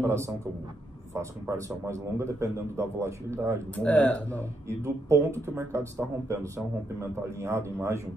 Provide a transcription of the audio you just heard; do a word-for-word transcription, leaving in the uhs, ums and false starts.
Operação que eu faço com parcial mais longa, dependendo da volatilidade, do momento É, não. e do ponto que o mercado está rompendo. Se é um rompimento alinhado em mais de um.